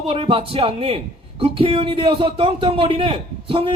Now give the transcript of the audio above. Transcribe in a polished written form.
처벌을 받지 않는 국회의원이 되어서 떵떵거리는 성일.